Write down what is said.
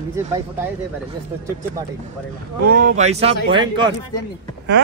हामी चाहिँ बाइक आयो, त्यही भएर यस्तो चेप चेप बाटो हिँड्नु परेको। ओ भाइ साहब, भयङ्कर।